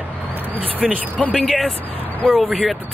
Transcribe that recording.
We just finished pumping gas. We're over here at the